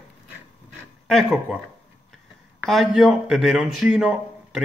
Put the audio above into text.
Ecco qua. Aglio, peperoncino,